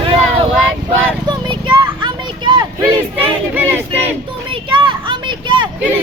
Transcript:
তুমি কে, আমি কে? ফিলিস্তিন, ফিলিস্তিন। তুমি কে, আমি কে?